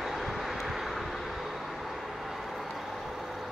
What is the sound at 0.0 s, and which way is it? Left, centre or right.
Vehicle, centre.